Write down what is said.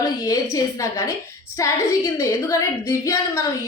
ఏది చేసినా కానీ స్ట్రాటజీ కింద. ఎందుకంటే దివ్యాని మనం